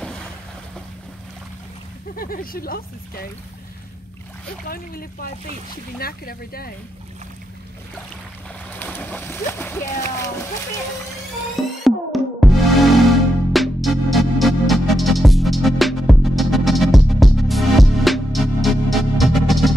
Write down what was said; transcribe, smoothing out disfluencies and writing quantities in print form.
She loves this game. If only we lived by a beach, she'd be knackered every day. Good girl. Drop it.